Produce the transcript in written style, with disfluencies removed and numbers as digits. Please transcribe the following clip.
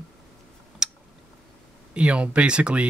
You know, basically